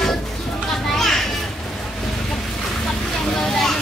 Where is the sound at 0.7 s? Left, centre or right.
Centre.